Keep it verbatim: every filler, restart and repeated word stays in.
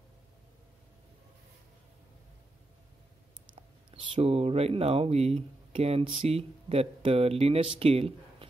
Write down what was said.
So right now we can see that the linear scale.